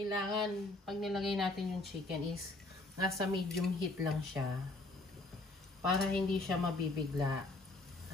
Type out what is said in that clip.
Kailangan, pag nilagay natin yung chicken is nasa medium heat lang siya para hindi siya mabibigla.